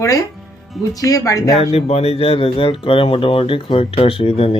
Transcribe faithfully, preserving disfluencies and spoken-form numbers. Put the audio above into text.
করে গুছিয়ে বাড়িতে না, এমনি বনি যা রেজাল্ট করে মোটামুটি খুব একটা অসুবিধা নেই।